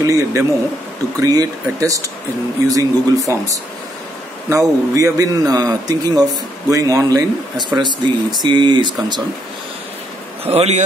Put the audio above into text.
A demo to create a test in using Google Forms. Now we have been thinking of going online as far as the CIE is concerned. Earlier